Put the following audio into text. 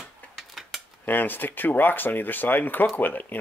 And stick two rocks on either side and cook with it.